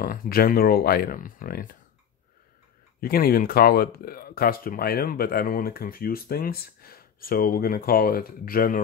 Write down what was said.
General item, right? You can even call it custom item, but I don't want to confuse things. So we're going to call it general.